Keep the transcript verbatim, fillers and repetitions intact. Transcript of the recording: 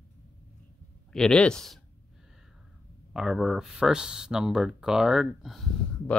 It is our first numbered card. But